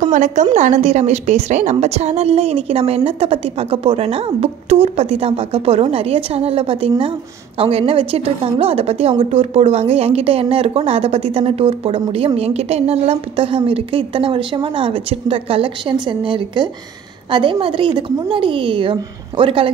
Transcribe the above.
வணக்கம், நான் ஆனந்தி ரமேஷ் பேசுகிறேன். நம்ம சேனலில் இன்றைக்கி நம்ம என்னத்தை பற்றி பார்க்க போகிறோன்னா புக் டூர் பற்றி தான் பார்க்க போகிறோம். நிறைய சேனலில் பார்த்திங்கன்னா அவங்க என்ன வச்சிட்ருக்காங்களோ அதை பற்றி அவங்க டூர் போடுவாங்க. என்கிட்ட என்ன இருக்கோ நான் அதை பற்றி தானே டூர் போட முடியும். என்கிட்ட என்னென்னலாம் புத்தகம் இருக்குது, இத்தனை வருஷமாக நான் வச்சுருந்த கலெக்ஷன்ஸ் என்ன இருக்குது, அதே மாதிரி இதுக்கு முன்னாடி ஒரு